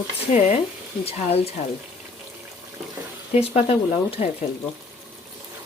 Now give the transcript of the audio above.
হচ্ছে ঝাল ঝাল। তেজপাতাগুলো উঠায় ফেলবো।